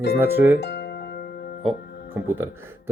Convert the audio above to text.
Nie znaczy... O, komputer. To